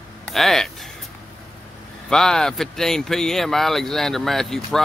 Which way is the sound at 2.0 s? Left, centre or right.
Centre.